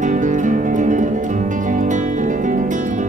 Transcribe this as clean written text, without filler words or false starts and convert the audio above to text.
(no speech)